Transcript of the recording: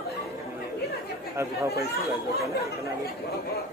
আমি আগবঢ়াব পাৰিছোঁ ৰাইজৰ কাৰণে। সেইকাৰণে আমি।